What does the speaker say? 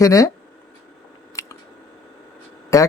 এখানে।